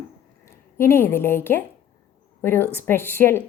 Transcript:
ഇനി ഇതിലേക്ക് ഒരു സ്പെഷ്യൽ